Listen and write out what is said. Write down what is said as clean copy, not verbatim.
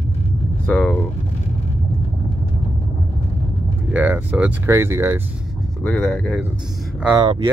So yeah, so it's crazy, guys. So look at that, guys. It's, yeah.